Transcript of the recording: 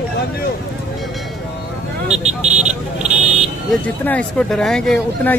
ये जितना इसको डराएंगे उतना।